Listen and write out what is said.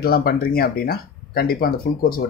எல்லாம் பண்ணுறீங்க அப்படின்னா கண்டிப்பாக அந்த ஃபுல் கோர்ஸ்.